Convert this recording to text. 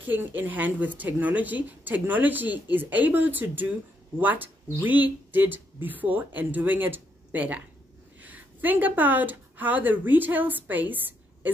In hand with technology, technology is able to do what we did before and doing it better. Think about how the retail space is.